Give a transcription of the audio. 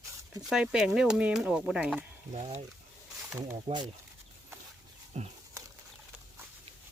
ใส่แป้งเร็วแม่มันออกบ่ได้นะ ได้ ลงออกไว้